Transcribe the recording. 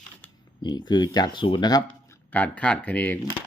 นี่คือจากสูตรนะครับ การคาดคะเน